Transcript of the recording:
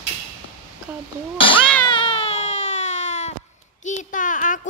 Kabur. Ah! Aku.